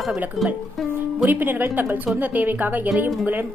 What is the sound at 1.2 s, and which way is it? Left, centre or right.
A woman's voice, right.